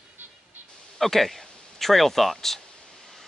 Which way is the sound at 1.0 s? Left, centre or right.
Centre.